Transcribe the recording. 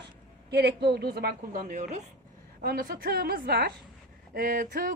Gerekli olduğu zaman kullanıyoruz. Ondan sonra tığımız var. Tığ.